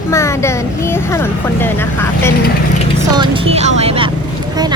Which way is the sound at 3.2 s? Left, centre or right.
Centre.